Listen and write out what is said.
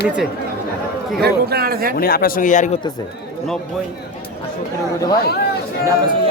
নিচে। উনি আপনার সঙ্গে ইয়ারি করতেছে 90 আর 70 করে ভাই, উনি আপনার সঙ্গে।